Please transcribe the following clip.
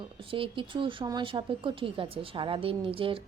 সেই কিছু সময় সাপেক্ষ ঠিক আছে, সারাদিন নিজের।